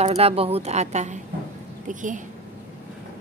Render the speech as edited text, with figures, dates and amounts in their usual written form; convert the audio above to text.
गर्दा बहुत आता है। देखिए।